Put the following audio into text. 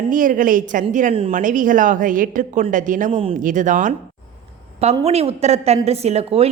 கன்னியர்களை சந்திரன் மனைவிகளாக ஏற்றுக்கொண்ட தினமும் இதுதான். பங்குனி உத்தரத்தன்று சில.